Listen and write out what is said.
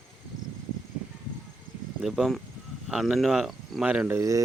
ഇതിപ്പം അണ്ണന്മാരുണ്ട്. ഇത്.